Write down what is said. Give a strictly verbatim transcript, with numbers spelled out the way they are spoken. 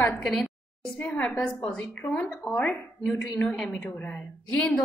बात करें, इसमें हमारे पास पॉजिट्रॉन और न्यूट्रिनो एमिट हो रहा है। ये इन।